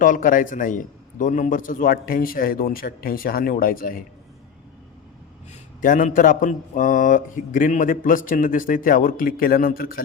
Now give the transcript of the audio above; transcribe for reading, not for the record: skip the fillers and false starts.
All करायचं नाही आहे. 2 नंबरचा जो 88 आहे, 288 हा निवडायचा आहे. त्यानंतर आपण ग्रीनमध्ये प्लस चिन्ह दिसतंय, त्यावर क्लिक केल्यानंतर खाली.